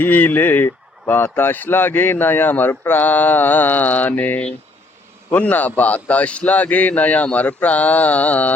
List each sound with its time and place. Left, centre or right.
0.0 s speech: left